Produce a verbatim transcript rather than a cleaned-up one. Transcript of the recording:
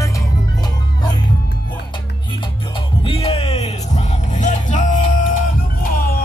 He is the Dog of War.